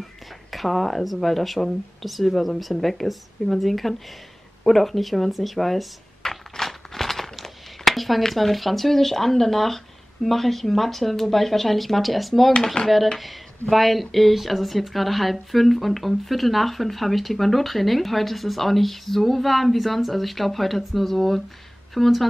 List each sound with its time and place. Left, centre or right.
0.5 s speech: centre
4.6 s a sound: centre
8.2 s speech: centre
12.8 s speech: left
13.2 s speech: centre